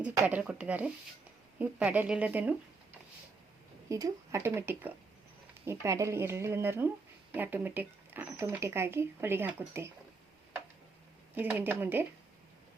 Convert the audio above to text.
ಇದು ಪ್ಯಾಡಲ್ ಕೊಟ್ಟಿದ್ದಾರೆ. ಇವು ಪ್ಯಾಡಲ್ ಇಲ್ಲದೇನು ಇದು ಆಟೋಮೆಟಿಕ್. ಈ ಪ್ಯಾಡಲ್ ಇರಲಿಲ್ಲ ಅಂದ್ರೂ ಆಟೋಮೆಟಿಕ್ ಆಗಿ ಹೊಲಿಗೆ ಹಾಕುತ್ತೆ. ಇದು ಹಿಂದೆ ಮುಂದೆ.